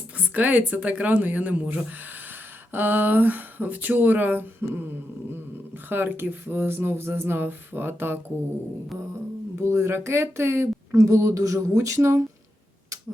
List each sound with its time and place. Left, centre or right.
0.3 s speech: right
2.7 s speech: right
5.9 s speech: right
9.6 s speech: right
10.9 s speech: right